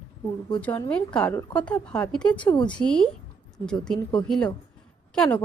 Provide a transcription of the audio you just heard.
পূর্বজন্মের কারোর কথা ভাবিতেছ বুঝি? যতীন কহিল, কেন?